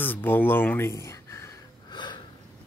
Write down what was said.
This is baloney.